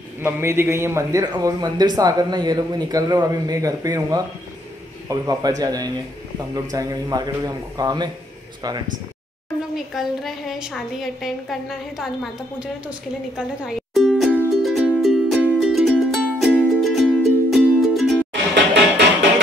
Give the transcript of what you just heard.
Mummy दी गई है मंदिर, और वो भी मंदिर से आकर ना ये लोग भी निकल रहे हैं और अभी मैं घर पे ही रहूँगा। अभी पापा जी आ जाएंगे तो हम लोग जाएंगे अभी मार्केट में, हमको काम है उस कारण से। हम लोग निकल रहे हैं, शादी अटेंड करना है, तो आज माता पूजन है तो उसके लिए निकल रहे हैं। तो आइए।